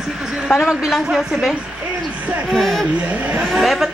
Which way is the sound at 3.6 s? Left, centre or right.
Centre.